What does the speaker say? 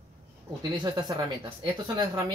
Utilizo estas herramientas. Estas son las herramientas.